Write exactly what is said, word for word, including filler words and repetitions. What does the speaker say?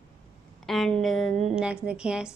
And next देखें।